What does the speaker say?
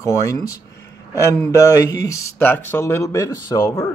coins, and he stacks a little bit of silver.